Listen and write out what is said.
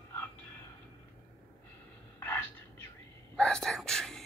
Past them trees. Past them trees.